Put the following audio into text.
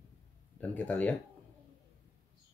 Dan kita lihat.